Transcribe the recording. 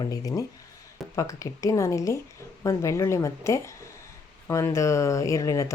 ಪಕ್ಕಕ್ಕಿಟ್ಟು ನಾನಿಲ್ಲಿ ಒಂದು ಬೆಳ್ಳುಳ್ಳಿ ಮತ್ತು ಒಂದು ಈರುಳ್ಳಿನ.